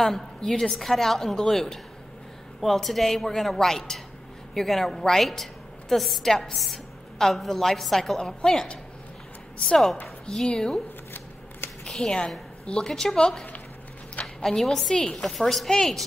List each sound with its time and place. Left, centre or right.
0.0 s a woman's voice: centre
10.2 s a woman's voice: centre
11.8 s a woman's voice: centre
15.3 s a woman's voice: centre
15.7 s a woman's voice: centre